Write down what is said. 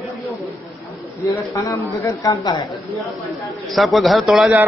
ये थाना में बगैर काम का है। सबको घर तोड़ा जा रहा।